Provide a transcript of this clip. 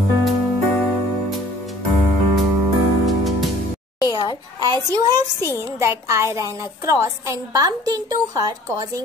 Here, as you have seen that I ran across and bumped into her, causing